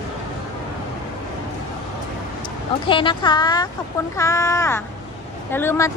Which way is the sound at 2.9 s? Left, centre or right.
Centre.